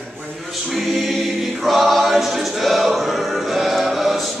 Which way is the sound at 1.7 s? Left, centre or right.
Centre.